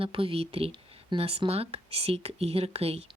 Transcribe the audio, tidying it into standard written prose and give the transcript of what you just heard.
На повітрі. На смак сік гіркий.